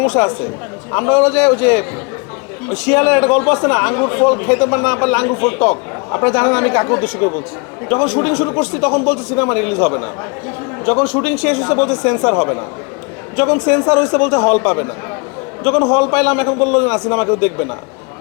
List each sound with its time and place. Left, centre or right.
0.1 s a man's voice: left
6.1 s a man's voice: left
6.3 s a man's voice: left